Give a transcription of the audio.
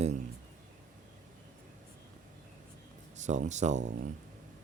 1 2 2